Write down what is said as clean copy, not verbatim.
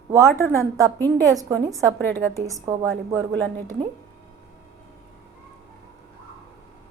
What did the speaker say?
వాటర్ని అంతా పిండేసుకొని సపరేట్గా తీసుకోవాలి బొరుగులన్నిటినీ.